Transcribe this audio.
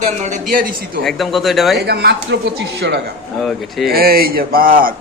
ওটা দিয়ে দিছি তো। একদম কত এটা ভাই? এটা মাত্র 2500 টাকা। ওকে, ঠিক আছে। এই যে বাঘ।